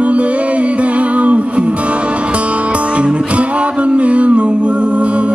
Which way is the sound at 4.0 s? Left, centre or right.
Right.